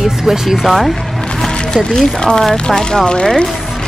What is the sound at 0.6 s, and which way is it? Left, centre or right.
Speech, centre.